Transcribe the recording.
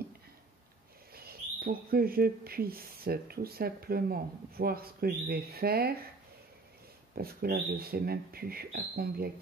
Pour que je puisse tout simplement voir ce que je vais faire, parce que là je ne sais même plus à combien.